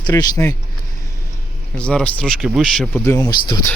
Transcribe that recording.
Електричний. Зараз трошки ближче подивимось тут.